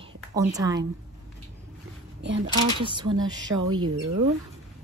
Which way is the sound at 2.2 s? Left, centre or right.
Right.